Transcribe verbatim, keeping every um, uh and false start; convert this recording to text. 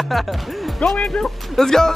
Go, Andrew. Let's go.